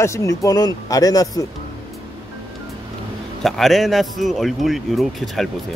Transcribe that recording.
46번은 아레나스. 자, 아레나스 얼굴 이렇게 잘 보세요.